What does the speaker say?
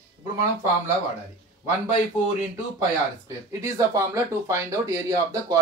ఇప్పుడు మనం formula వాడాలి. 1/4 into pi r square. It is the formula to find out area of the.